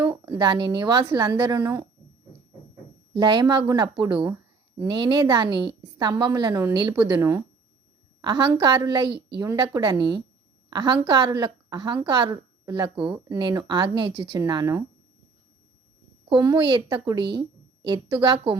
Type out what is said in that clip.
దాని నివాసులందరూ లయమగునప్పుడు నేనే దాని స్తంభములను నిలుపుదును. అహంకారులై యుండకుడని అహంకారులకు నేను ఆజ్ఞ ఇచ్చుచున్నాను. కొమ్ము ఎత్తకుడి, ఎత్తుగా.